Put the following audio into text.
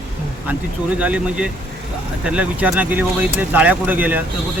आणि ती चोरी झाली म्हणजे त्यांना विचारणा केली, बाबा इथले जाळ्या कुठे गेल्या, तर बोलते.